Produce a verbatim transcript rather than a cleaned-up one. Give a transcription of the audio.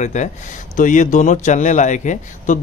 रहता है। तो ये दोनों चलने लायक है। तो।